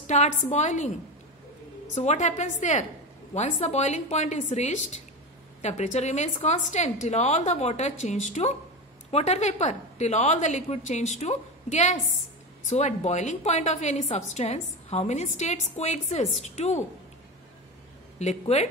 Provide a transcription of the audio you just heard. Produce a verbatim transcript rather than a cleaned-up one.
Starts boiling. So what happens there? Once the boiling point is reached, temperature remains constant till all the water change to water vapor, till all the liquid change to gas. So at boiling point of any substance, how many states coexist? Two. Liquid.